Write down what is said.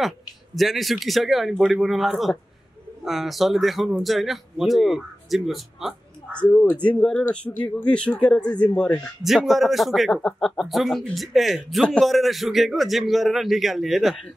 ज्यानै सुकिसक्यो अनि बडी बनाउन लाग्यो। सरले देखाउनुहुन्छ होइन, म चाहिँ जिम गर्छु। यो जिम गरेर सुकेको कि सुकेर चाहिँ जिम गरेको? जिम गरेर सुकेको, जिम गरेर सुकेको, जिम गरेर निकाल्ने होइन।